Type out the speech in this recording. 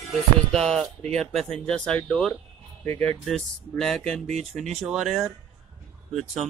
This is the rear passenger side door. We get this black and beige finish over here with some